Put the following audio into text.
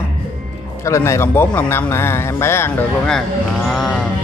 Cá linh này lòng 4 lòng 5 nè, em bé ăn được luôn ha.